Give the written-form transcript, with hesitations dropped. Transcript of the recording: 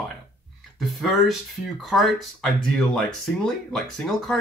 The first few cards I deal like single cards.